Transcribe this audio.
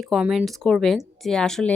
Comments করবেন যে আসলে।